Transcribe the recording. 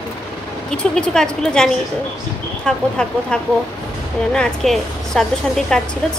কিছু কিছু কাজগুলো জানি, তো থাকো থাকো থাকো, ওই জন্য আজকে শ্রাদ্ধ শান্তির কাজ ছিল।